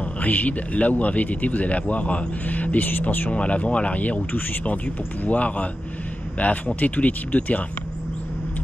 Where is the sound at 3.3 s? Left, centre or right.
Left.